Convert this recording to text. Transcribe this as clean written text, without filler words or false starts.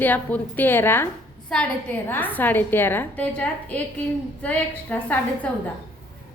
ते आपण 13. 13.5. 13.5. त्याच्यात 1 इंच एक्स्ट्रा, 14.5.